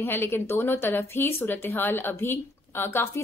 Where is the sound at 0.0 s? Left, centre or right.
Left.